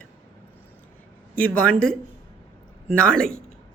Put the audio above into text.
இவ்வாண்டு நாளை.